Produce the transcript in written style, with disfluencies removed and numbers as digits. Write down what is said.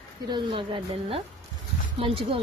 ఈరోజు మా గార్డెన్లో మంచి.